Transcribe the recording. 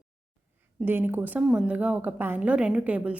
దీనికోసం ముందుగా ఒక ప్యాన్లో 2 టేబుల్